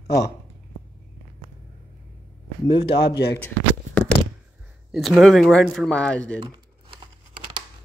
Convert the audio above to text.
Oh. Move the object. It's moving right in front of my eyes, dude.